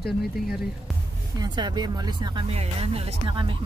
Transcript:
Diyan waiting area. Ayan, sabi, umalis na kami. Ayan, alis na kami.